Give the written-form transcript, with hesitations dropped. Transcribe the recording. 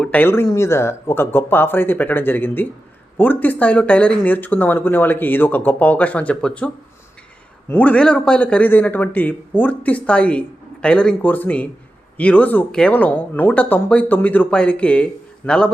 Tailoring మీద ఒక గొప్ప ఆఫర్ అయితే పెట్టడం జరిగింది. పూర్తి స్థాయిలో టైలరింగ్ నేర్చుకుందాం అనుకునే వాళ్ళకి ఇది ఒక గొప్ప అవకాశం అని చెప్పొచ్చు. 3000 రూపాయల ఖరీదైనటువంటి పూర్తి స్థాయి టైలరింగ్ కోర్సుని ఈరోజు కేవలం 199 రూపాయలకే 40.